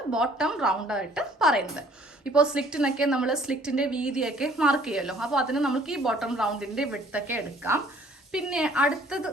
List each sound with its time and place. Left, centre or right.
0.1 s a woman's voice: centre